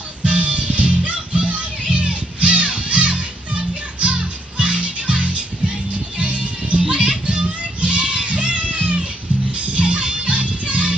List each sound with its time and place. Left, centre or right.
0.2 s music: right
9.7 s music: right